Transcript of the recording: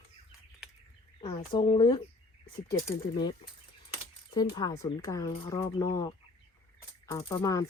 ทรงลึก 17 เซนติเมตร เส้นผ่าศูนย์กลางรอบนอก ประมาณ